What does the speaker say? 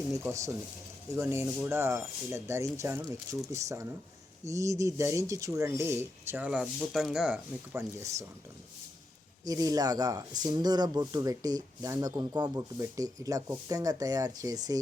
మీకు వస్తుంది. ఇగో నేను కూడా ఇలా ధరించాను, మీకు చూపిస్తాను. ఇది ధరించి చూడండి, చాలా అద్భుతంగా మీకు పనిచేస్తూ ఉంటుంది. ఇది ఇలాగా సింధూర బొట్టు పెట్టి దాని మీద కుంకుమ బొట్టు పెట్టి ఇట్లా కుక్కంగా తయారు చేసి.